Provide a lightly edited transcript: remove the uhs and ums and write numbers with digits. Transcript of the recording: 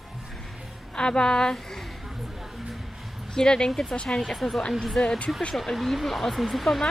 Aber jeder denkt jetzt wahrscheinlich erstmal so an diese typischen Oliven aus dem Supermarkt.